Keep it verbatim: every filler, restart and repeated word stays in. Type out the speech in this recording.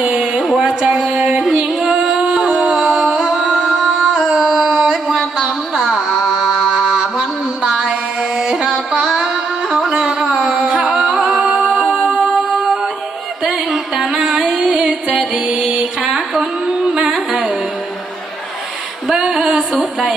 หัวใจยิง เอ้ยมัวตำดา มันใด หากว่าเฮาแน่นอน เต็งตาไหน จะดีขาคนมา เบอร์สุดใด